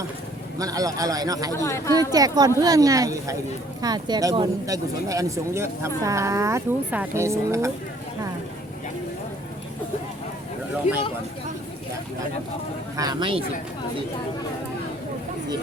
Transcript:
มันอร่อยอร่อยเนาะขายดี คือแจกก่อนเพื่อนไง ขายดีขายดี ค่ะ แจกก่อน ได้บุญได้กุศลได้อานิสงส์เยอะทำ สาธุสาธุ ได้สงส์นะครับ ค่ะ รอไม่ก่อน ถ้าไม่สิ